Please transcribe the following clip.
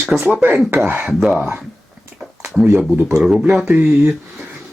Слабенька, да. Ну, я буду переробляти її.